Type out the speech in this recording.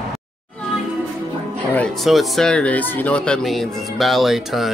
All right, so it's Saturday, so you know what that means. It's ballet time.